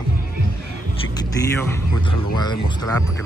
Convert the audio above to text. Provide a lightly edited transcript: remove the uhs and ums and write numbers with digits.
Chiquitillo, ahorita lo voy a demostrar para que